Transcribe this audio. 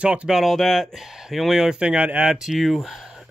Talked about all that. The only other thing I'd add to you